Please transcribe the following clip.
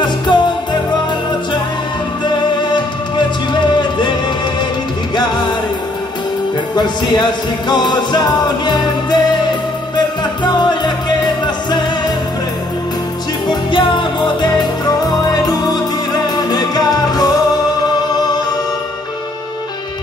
Nasconderlo alla gente che ci vede litigare per qualsiasi cosa o niente, per la noia che da sempre ci portiamo dentro, è inutile negarlo.